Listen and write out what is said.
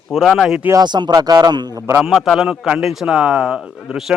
పురాణ ఇతిహాసం ప్రకారం బ్రహ్మ తలను ఖండించిన దృశ్యం.